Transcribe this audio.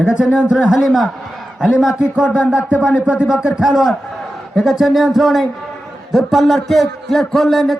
এগেছে নিয়ন্ত্রণে হালিমা, হালিমা কি করবেন, রাখতে পারেনি প্রতিপক্ষের খেলোয়াড়। এগেছে নিয়ন্ত্রণে, দূরপাল্লার কিক ক্লিয়ার করলেন।